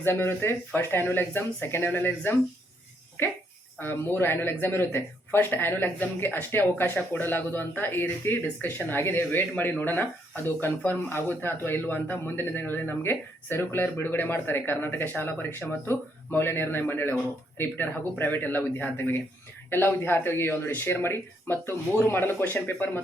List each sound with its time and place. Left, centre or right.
0.0 s speech: left